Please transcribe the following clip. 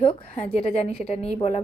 হোক, যেটা জানি সেটা নিয়েই বলা।